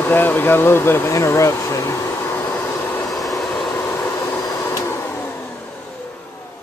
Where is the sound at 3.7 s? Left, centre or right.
Left.